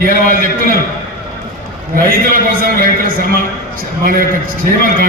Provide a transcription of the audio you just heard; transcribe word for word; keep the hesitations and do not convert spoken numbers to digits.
ఇలా వాళ్ళు చెప్తున్నారు రైతుల కోసం, రైతుల సమ మన యొక్క క్షేమం.